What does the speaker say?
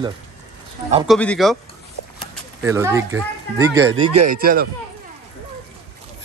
आपको भी दिखाओ। ये लो, दिख गए, दिख गए, दिख गए, चलो।